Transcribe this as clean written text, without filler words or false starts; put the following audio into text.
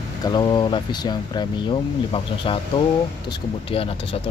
Kalau Levi's yang premium 501, terus kemudian ada satu